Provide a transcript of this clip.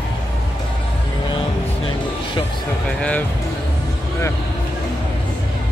Around, seeing what shops have they have. Yeah.